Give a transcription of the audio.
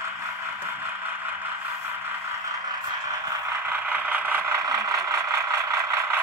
(no speech)